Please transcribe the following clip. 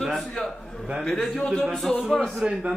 Otobüsü ya. Belediye otobüsü olmaz. Uydurayım ben.